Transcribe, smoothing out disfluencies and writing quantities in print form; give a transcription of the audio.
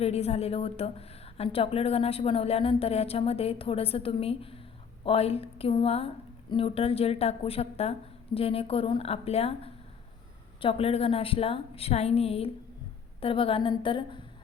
Ready झालेलं होतं. आणि चॉकलेट गनाश बनवल्यानंतर याच्यामध्ये थोडंसं तुम्ही ऑइल किंवा न्यूट्रल जेल टाकू शकता, जेणेकरून आपल्या चॉकलेट गनाशला शाईन येईल. तर बघा, नंतर.